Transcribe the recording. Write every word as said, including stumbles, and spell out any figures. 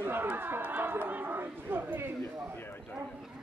Yeah, I do.